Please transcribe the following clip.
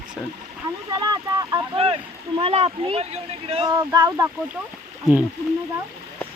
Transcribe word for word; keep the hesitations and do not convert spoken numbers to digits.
आणि चला, आता आपण तुम्हाला आपली अ, गाव दाखवतो, आपलं पूर्ण गाव.